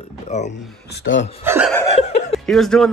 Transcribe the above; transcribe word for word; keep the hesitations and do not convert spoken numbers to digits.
Um, stuff. He was doing